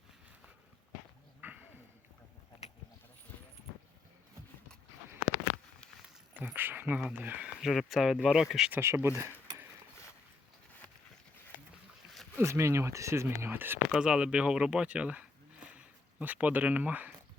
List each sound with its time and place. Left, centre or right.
1.4 s a sound: centre
6.3 s speech: right
7.4 s speech: centre
8.7 s speech: right
12.4 s speech: right
13.9 s speech: centre
15.6 s zipper: centre